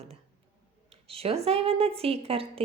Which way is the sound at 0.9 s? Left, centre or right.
Right.